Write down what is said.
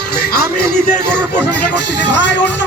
আমি নিজের গরুর প্রশংসা করতেছি ভাই, অন্য।